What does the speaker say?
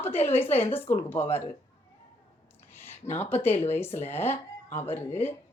47 வயசுல எந்த ஸ்கூலுக்கு போவார்? 47 வயசுல அவர்.